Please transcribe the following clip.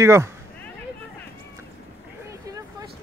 You go.